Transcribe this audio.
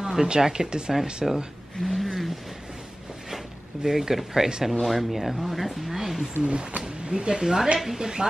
The jacket design, so very good price and warm, yeah. Oh, that's nice. You just got it? You just bought.